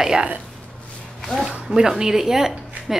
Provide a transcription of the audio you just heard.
Yet. We don't need it yet.